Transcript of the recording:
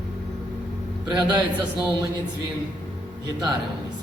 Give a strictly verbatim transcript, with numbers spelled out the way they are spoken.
Пригадається знову мені дзвін гітари у лісі.